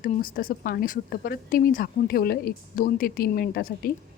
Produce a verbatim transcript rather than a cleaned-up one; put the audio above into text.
ते मस्त असं पाणी सुटतं. परत ते मी झाकून ठेवलं एक दोन ते तीन मिनटासाठी.